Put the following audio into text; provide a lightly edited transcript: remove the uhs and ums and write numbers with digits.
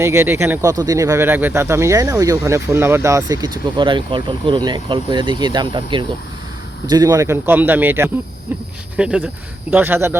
এই গাড়িটা এখানে কতদিন এভাবে রাখবে তা তো আমি জানি না। ওই যে ওখানে ফোন নাম্বার দেওয়া আছে, কিছু পর আমি কল টল করুম না, কল করে দেখি দাম টাম কীরকম। যদি মনে করেন কম দামে এটা $10,000।